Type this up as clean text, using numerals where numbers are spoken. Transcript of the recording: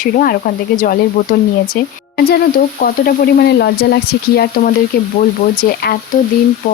আর ওখান থেকে জলের বোতল নিয়েছে। আর জানো তো কতটা পরিমাণে লজ্জা লাগছে কি আর তোমাদেরকে বলবো, যে এত দিন।